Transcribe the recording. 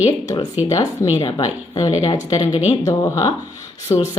തുളസിദാസ്, മീരാബായ്. അതുപോലെ രാജതരംഗിണി, ദോഹ, സൂർ.